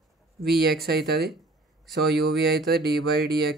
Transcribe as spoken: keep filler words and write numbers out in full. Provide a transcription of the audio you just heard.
VX అవుతుంది. So UV అవుతుంది D by dx.